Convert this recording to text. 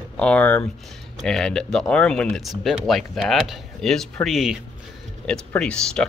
Arm, and the arm, when it's bent like that, is pretty stuck.